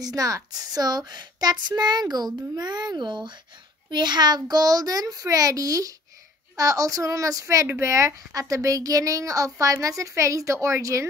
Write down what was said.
He's not. So that's Mangle. Mangle. We have Golden Freddy, also known as Fredbear, at the beginning of Five Nights at Freddy's: The Origin.